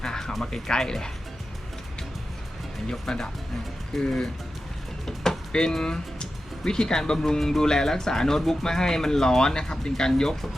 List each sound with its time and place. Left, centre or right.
0.0 s music: centre
0.7 s speech: centre
2.9 s speech: centre
5.0 s a sound: centre
6.7 s speech: centre